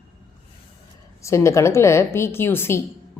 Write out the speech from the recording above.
So இந்த கணக்கில் PQC.